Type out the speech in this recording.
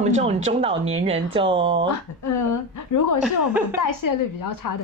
我们这种中老年人就，如果是我们代谢率比较差的。